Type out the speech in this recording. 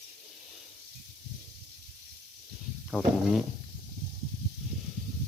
เข้าตรงนี้